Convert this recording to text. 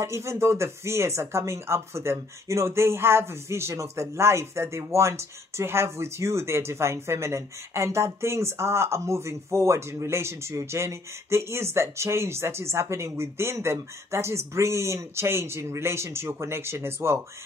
Even though the fears are coming up for them, you know, they have a vision of the life that they want to have with you, their divine feminine, and that things are moving forward in relation to your journey. There is that change that is happening within them that is bringing in change in relation to your connection as well.